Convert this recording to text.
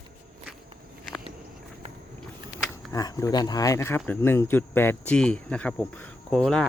ดูด้านท้ายนะครับ 1.8G นะครับผมโคโรล่า